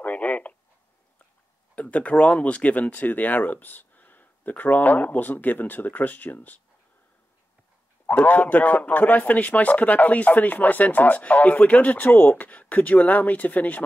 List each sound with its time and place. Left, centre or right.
0.0 s radio: left
1.8 s speech: left
8.1 s speech: left